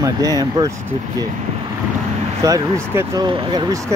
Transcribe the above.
My damn birth certificate. So I had to reschedule. I got to reschedule.